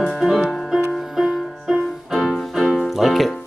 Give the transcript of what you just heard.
Like it.